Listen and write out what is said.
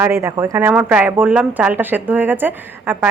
আর এই দেখো এখানে আমার প্রায় বললাম চালটা সেদ্ধ হয়ে গেছে, আর প্রায়।